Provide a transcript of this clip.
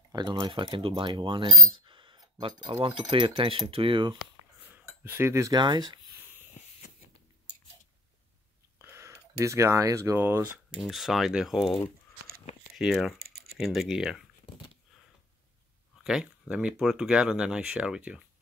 I don't know if I can do by one hand, but I want to pay attention to you. You see these guys? These guys goes inside the hole here in the gear. Okay, let me put it together and then I share with you.